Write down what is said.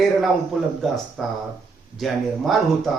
प्रेरणा उपलब्ध असतात, ज्या निर्माण होतात.